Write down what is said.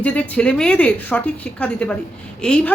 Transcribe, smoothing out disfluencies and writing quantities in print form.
নিজেদের ছেলে মেয়েদের সঠিক শিক্ষা দিতে পারি। এইভাবে।